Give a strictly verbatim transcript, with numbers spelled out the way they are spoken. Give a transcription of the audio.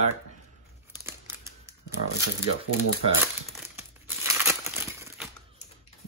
All right, looks like we got four more packs.